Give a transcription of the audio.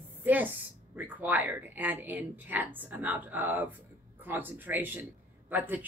This required an intense amount of concentration, but the